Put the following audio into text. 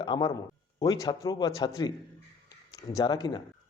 আমার মত, ওই ছাত্র বা ছাত্রী যারা কিনা।